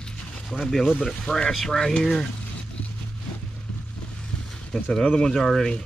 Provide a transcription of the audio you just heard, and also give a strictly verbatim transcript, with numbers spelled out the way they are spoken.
Might be a little bit of frass right here. Since the other one's already.